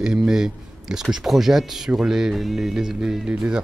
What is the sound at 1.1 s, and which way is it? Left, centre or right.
Speech, centre.